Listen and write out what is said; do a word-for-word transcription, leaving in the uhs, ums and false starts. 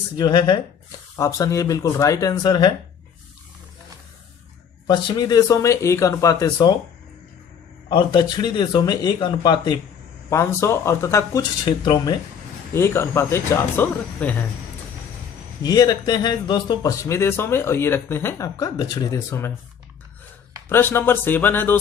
जो है, है ऑप्शन ये बिल्कुल राइट आंसर है। पश्चिमी देशों में एक अनुपात सौ और दक्षिणी देशों में एक अनुपात पाँच सौ और तथा कुछ क्षेत्रों में एक अनुपात चार सौ रखते हैं। ये रखते हैं दोस्तों पश्चिमी देशों में और ये रखते हैं आपका दक्षिणी देशों में। प्रश्न नंबर सेवन है दोस्तों।